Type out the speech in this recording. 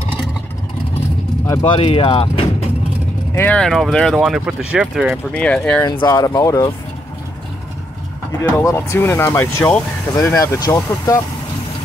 My buddy Aaron over there, the one who put the shifter in for me at Aaron's Automotive, he did a little tuning on my choke because I didn't have the choke hooked up.